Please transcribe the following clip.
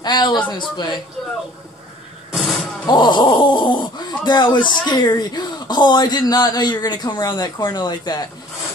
That wasn't his play. Oh, that was scary. Oh, I did not know you were going to come around that corner like that.